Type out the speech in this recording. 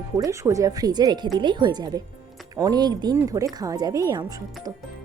ভরে সোজা ফ্রিজে রেখে দিলেই হয়ে যাবে। অনেক দিন ধরে খাওয়া যাবে এই আমসত্ত্ব।